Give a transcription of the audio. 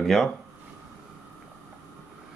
Belgia.